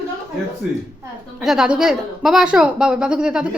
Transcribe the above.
KFC. আচ্ছা দাদুকে, বাবা আসো, বাবা দাদুকে।